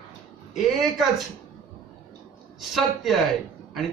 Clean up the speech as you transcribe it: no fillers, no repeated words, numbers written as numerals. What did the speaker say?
एकच सत्य आहे आणि.